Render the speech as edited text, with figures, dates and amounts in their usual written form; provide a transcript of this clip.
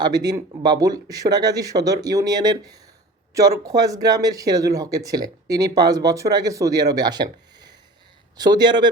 আবেদিন বাবুল সোনাগাজী সদর ইউনিয়নের চরখোয়াজ গ্রামের সিরাজুল হকের ছেলে। তিনি 5 বছর আগে সৌদি আরবে আসেন। সৌদি আরবে।